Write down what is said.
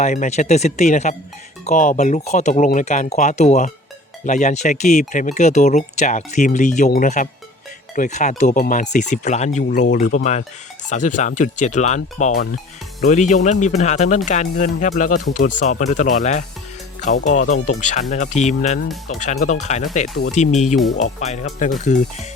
แมนเชสเตอร์ซิตี้นะครับ ก็บรรลุข้อตกลงในการคว้าตัว รายานแชกี้เพลย์เมเกอร์ตัวรุกจากทีมลียงนะครับ โดยค่าตัวประมาณ 40 ล้านยูโร หรือประมาณ 33.7 ล้านปอนด์ โดยลียงนั้นมีปัญหาทางด้านการเงินครับ แล้วก็ถูกตรวจสอบมาโดยตลอดและ เขาก็ต้องตกชั้นนะครับ ทีมนั้นตกชั้นก็ต้องขายนักเตะตัวที่มีอยู่ออกไปนะครับ นั่นก็คือ